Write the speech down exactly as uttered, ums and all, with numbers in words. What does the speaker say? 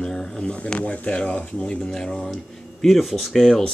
There. I'm not gonna wipe that off. I'm leaving that on. Beautiful scales.